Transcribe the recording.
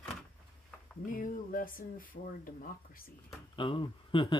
New lesson for democracy. Oh.